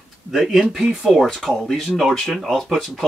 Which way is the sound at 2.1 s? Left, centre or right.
Centre.